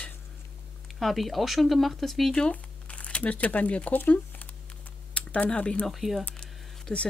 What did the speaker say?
Habe ich auch schon gemacht, das Video. Müsst ihr bei mir gucken. Dann habe ich noch hier, das